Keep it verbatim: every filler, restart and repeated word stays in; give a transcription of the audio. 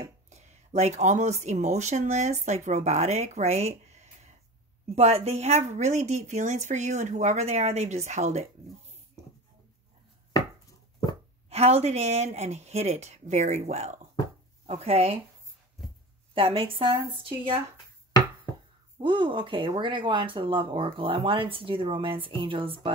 Like almost emotionless, like robotic, right? But they have really deep feelings for you, and whoever they are, they've just held it. Held it in and hid it very well. Okay? That makes sense to ya? Woo, okay, we're gonna go on to the Love Oracle. I wanted to do the Romance Angels, but